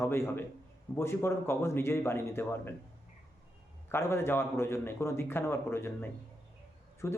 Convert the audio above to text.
হবেই হবে। বশীকরণ কবচ নিজেই বানিয়ে নিতে পারবেন, কারো কাছে যাওয়ার প্রয়োজন নেই, কোনো দীক্ষা নেওয়ার প্রয়োজন নেই। শুধু।